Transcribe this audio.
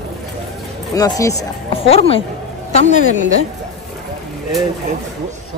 У нас есть формы. Там, наверное, да?